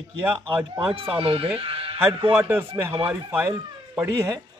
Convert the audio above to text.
किया। आज 5 साल हो गए, हेडक्वार्टर्स में हमारी फाइल पड़ी है।